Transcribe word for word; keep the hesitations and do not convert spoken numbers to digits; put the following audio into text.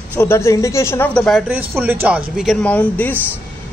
So that's the indication of the battery is fully charged. We can mount this.